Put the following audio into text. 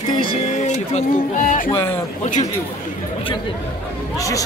Protégé et tout. Ouais, recule. Recule. Juste.